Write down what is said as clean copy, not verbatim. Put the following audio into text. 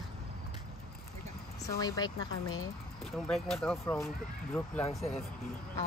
So may bike na kami. Itong bike na to from group lang sa FB.